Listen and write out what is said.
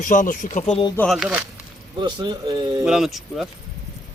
Şu anda su kapalı olduğu halde bak burası Buranın çukur.